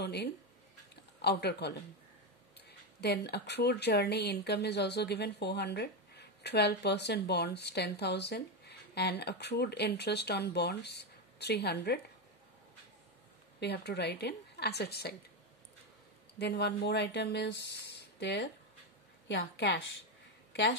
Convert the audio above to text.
In outer column. Then accrued journey income is also given 400, 12% bonds 10,000, and accrued interest on bonds 300. We have to write in asset side. Then one more item is there. Yeah, cash. Cash.